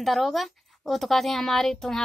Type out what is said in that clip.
दरोगा वो तो कहते हैं हमारे तो वहाँ।